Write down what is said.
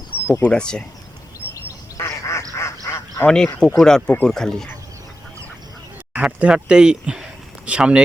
পুকুর আছে, অনেক পুকুর আর পুকুর খালি। হাঁটতে হাঁটতেই সামনে।